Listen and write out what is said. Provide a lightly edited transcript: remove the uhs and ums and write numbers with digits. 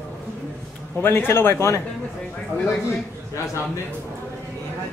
Mobile नीचे लो भाई, कौन है? यहाँ सामने।